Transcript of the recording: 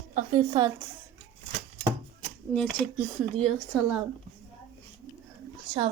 Akıl saat niye çekmiyorsun diyor. Salam.